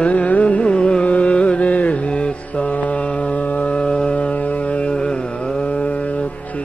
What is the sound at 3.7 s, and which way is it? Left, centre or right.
Music, left.